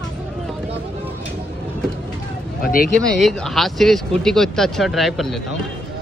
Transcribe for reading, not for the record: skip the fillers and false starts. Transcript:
और देखिए मैं एक हाथ से भी स्कूटी को इतना अच्छा ड्राइव कर लेता हूँ।